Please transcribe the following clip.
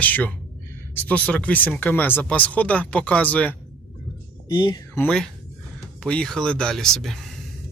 Що? 148 км запас хода показує. І ми поїхали далі собі.